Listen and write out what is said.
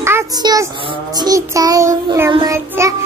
Ačiū, čitai namaza.